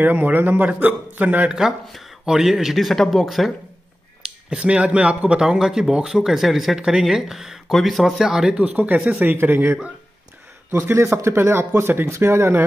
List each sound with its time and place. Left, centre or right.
0.0 s a man's voice: right
2.2 s speech: centre
4.5 s speech: centre
8.5 s a man's voice: right
11.3 s speech: right